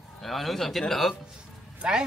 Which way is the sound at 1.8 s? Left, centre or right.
Centre.